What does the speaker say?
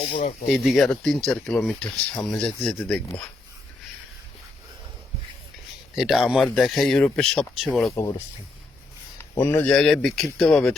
এইদিকে আরো 3-4 কিলোমিটার সামনে যেতে যেতে দেখবা। এটা আমার দেখা ইউরোপের সবচেয়ে বড় কবরস্থান। অন্য জায়গায় বিক্ষিপ্তভাবে।